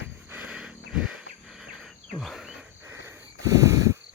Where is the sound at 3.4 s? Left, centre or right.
Right.